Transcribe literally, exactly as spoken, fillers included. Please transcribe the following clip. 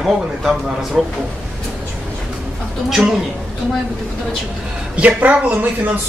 Спрямований там на розробку. А хто має, Чому ні? Хто має бути подавачем? Як правило, ми фінансуємо.